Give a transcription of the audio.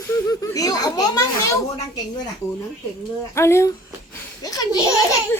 ดิวเอาโมมั่งเร็ว โอ้นั่งเก่งด้วยนะ โอ้นั่งเก่งเลย เอาเร็ว เดี๋ยวกันยิงเลย